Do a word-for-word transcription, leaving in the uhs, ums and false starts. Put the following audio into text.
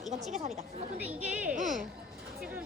이건 찌개살이다. 어, 근데 이게 응. 지금.